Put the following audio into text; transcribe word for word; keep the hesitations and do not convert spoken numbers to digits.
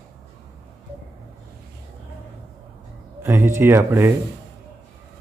અહીંથી આપણે.